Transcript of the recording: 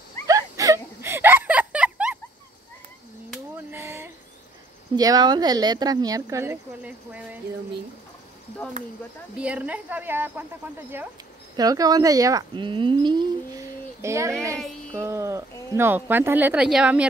Lunes. Lleva 11 letras miércoles. Miércoles, jueves. Y domingo. Domingo también. Viernes, Gaby, ¿cuántas lleva? Creo que 11 lleva. Mi. Viernes. No, ¿cuántas letras lleva miércoles?